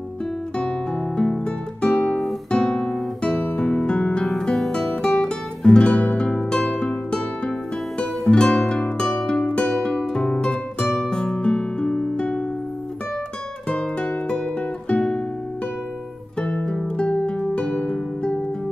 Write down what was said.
(no speech)